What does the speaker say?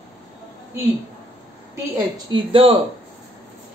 E, T H E, the.